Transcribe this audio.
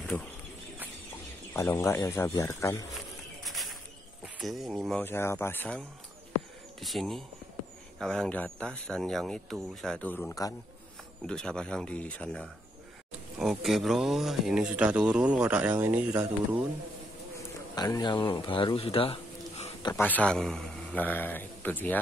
Bro. Kalau enggak ya saya biarkan. Oke, ini mau saya pasang di sini. Saya pasang di atas dan yang itu saya turunkan untuk saya pasang di sana. Oke bro, ini sudah turun, kotak yang ini sudah turun dan yang baru sudah terpasang. Nah, itu dia.